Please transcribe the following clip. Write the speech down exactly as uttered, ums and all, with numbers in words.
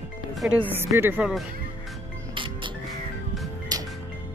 It is beautiful.